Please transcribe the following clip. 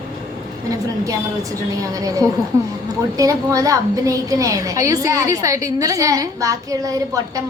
പിന്നെ front camera വെച്ചിട്ടുണ്ടെങ്കിൽ അങ്ങനെ പൊട്ടിനെ പോലെ അഭിനയിക്കണേണ്. അയ്യോ, സീരിയസ് ആയിട്ട് ഇന്നലെ ഞാൻ ബാക്കിയുള്ളവര് പൊട്ടൻ.